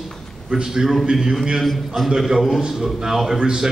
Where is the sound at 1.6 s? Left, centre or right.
Centre.